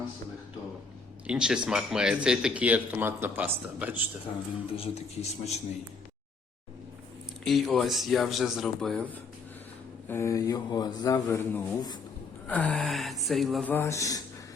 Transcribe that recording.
То Інший смак має. Цей такий, як томатна паста, бачите? Так, він дуже такий смачний. І ось я вже зробив, його завернув. Цей лаваш.